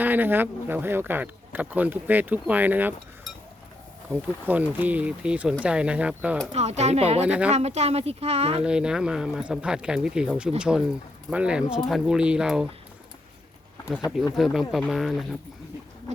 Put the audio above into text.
ได้นะครับ เราให้โอกาสกับคนทุกเพศทุกวัยนะครับ ของทุกคนที่สนใจนะครับ ก็ อ๋ออาจารย์ อย่างที่บอกว่านะครับ ถามอาจารย์มาสิคะ มาเลยนะมาสัมผัสการวิถีของชุมชน บ้านแหลมสุพรรณบุรีเรานะครับ อยู่อำเภอบางปะมานะครับ